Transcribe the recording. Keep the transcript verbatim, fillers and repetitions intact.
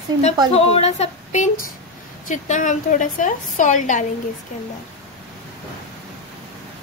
तब थोड़ा सा पिंच जितना हम थोड़ा सा सॉल्ट डालेंगे इसके अंदर।